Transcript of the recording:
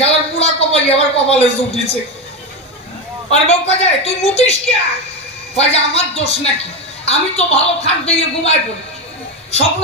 আবার বুড়া কপালি আবার কপালে জুটিছে। আর বউ কয় তুই মুতিস কে? কয় যে আমার দোষ নাকি, আমি তো ভালো খাট ভেঙে ঘুমায় পড়ি, স্বপ্ন।